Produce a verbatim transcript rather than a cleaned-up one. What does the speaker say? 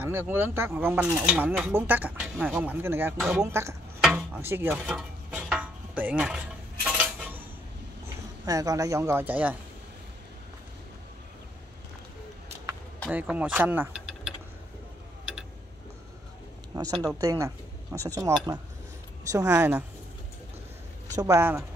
Mạnh ra cũng lớn tắc, mà con banh mà ung mạnh ra cũng bốn tắc à. Này con mạnh cái này ra cũng có bốn tắc à. Bạn siết vô tiện à. Đây, con đã dọn rồi chạy rồi. Đây con màu xanh nè, màu xanh đầu tiên nè, màu xanh số một nè, số hai nè, số ba nè.